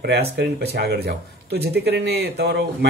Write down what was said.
પ્રયાસ કરીને પછી આગળ જાઓ, તો જેથી કરીને તમારો.